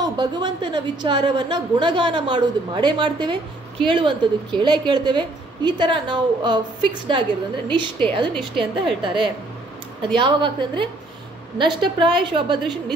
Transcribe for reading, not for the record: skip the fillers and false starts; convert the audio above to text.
ಭಗವಂತನ ವಿಚಾರವನ್ನು ಗುಣಗಾನ ಮಾಡುವುದು ಮಾಡೇ ಮಾಡ್ತೇವೆ, ಕೇಳುವಂಥದ್ದು ಕೇಳೇ ಕೇಳ್ತೇವೆ. ಈ ಥರ ನಾವು ಫಿಕ್ಸ್ಡ್ ಆಗಿರೋದು ಅಂದರೆ ನಿಷ್ಠೆ, ಅದು ನಿಷ್ಠೆ ಅಂತ ಹೇಳ್ತಾರೆ. ಅದು ಯಾವಾಗ ಆಗ್ತದೆ ಅಂದರೆ ನಷ್ಟಪ್ರಾಯೇಷು ಅಭದ್ರೇಷು.